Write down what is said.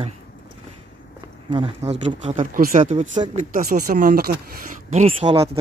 Mana hozir bir qator ko'rsatib o'tsak, bittasi bo'lsa mana bunaqa brus holatida.